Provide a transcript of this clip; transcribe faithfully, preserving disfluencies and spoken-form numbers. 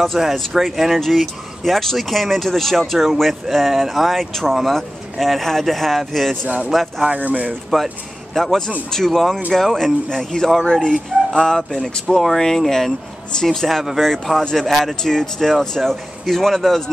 Also has great energy. He actually came into the shelter with an eye trauma and had to have his uh, left eye removed, but that wasn't too long ago, and uh, he's already up and exploring and seems to have a very positive attitude still. So he's one of those.